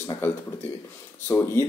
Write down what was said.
ಕಲ್ತ್ಬಿಡ್ತೀವಿ. So ಈ